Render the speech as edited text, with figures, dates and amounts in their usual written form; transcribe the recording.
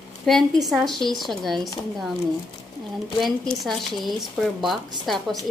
20 sachets siya, guys. Ang dami. Ayan, 20 sachets per box. Tapos,